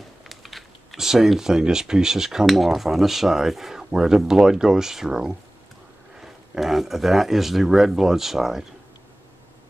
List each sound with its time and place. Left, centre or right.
0.3 s speech: centre